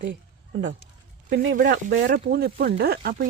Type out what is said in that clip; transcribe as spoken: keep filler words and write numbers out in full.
ദേ ഉണ്ടോ? പിന്നെ ഇവിടെ വേറെ പൂ നിപ്പുണ്ട്. അപ്പോൾ.